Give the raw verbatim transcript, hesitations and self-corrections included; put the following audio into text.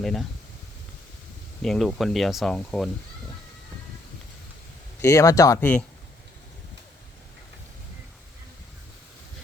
เลยนะ เลี้ยงลูกคนเดียวสองคน พี่เอามาจอดพี่